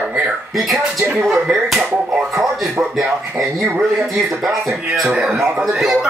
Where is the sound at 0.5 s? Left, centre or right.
Centre.